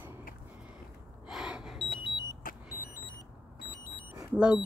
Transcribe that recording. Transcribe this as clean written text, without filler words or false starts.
Low.